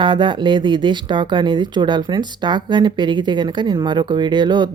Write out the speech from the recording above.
రాదా లేదు ఇదే స్టాక్ అనేది చూడాలి ఫ్రెండ్స్. స్టాక్ కానీ పెరిగితే కనుక నేను మరొక వీడియోలో.